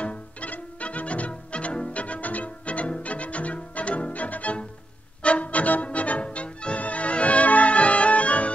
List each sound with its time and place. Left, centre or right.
0.0 s music: left